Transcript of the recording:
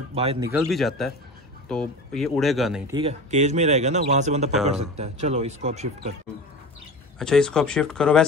बाहर निकल भी जाता है तो ये उड़ेगा नहीं, ठीक है, केज में ही रहेगा ना, वहाँ से बंदा पकड़ सकता है। चलो इसको अब शिफ्ट कर। अच्छा इसको अब शिफ्ट करो। वैसे।